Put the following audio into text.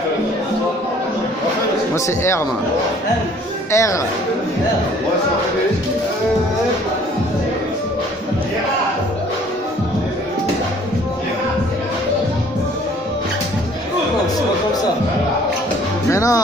Moi c'est R, moi. R. Non, c'est pas comme ça. Mais non.